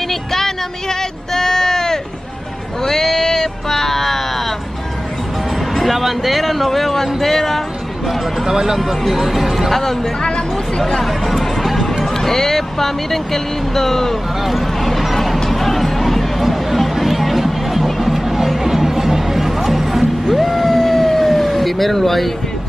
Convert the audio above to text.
Dominicana, mi gente. ¡Uepa! La bandera, no veo bandera. La que está bailando aquí. ¿A dónde? A la música. ¡Epa! Miren qué lindo. Y mírenlo ahí.